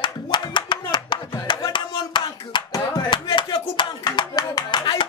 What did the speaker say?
Waaye lu mu nag dafa demoon banque, wecceeku banque ay.